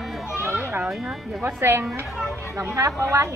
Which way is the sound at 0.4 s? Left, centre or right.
Right.